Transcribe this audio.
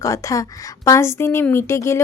কথা 5 দিনে মিটে গেলেও।